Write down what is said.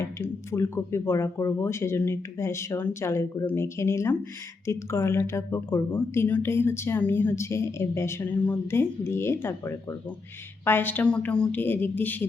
একটু ফুলকপি বড়া করব, সেজন্য একটু বেসন চালের গুঁড়ো মেখে নিলাম। তিত করলাটাকেও করব। তিনোটাই হচ্ছে আমি হচ্ছে এই বেসনের মধ্যে দিয়ে তারপরে করব। পায়েসটা মোটামুটি এদিক দিয়ে।